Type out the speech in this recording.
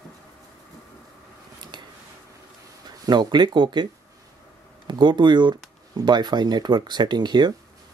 Now click OK. Go to your Wi-Fi network setting here.